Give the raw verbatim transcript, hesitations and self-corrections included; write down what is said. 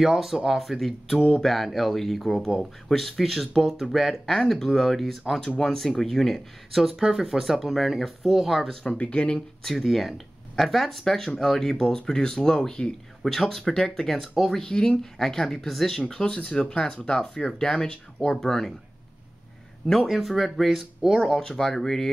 We also offer the dual band L E D grow bulb, which features both the red and the blue L E Ds onto one single unit, so it's perfect for supplementing a full harvest from beginning to the end. Advanced spectrum L E D bulbs produce low heat, which helps protect against overheating and can be positioned closer to the plants without fear of damage or burning. No infrared rays or ultraviolet radiation.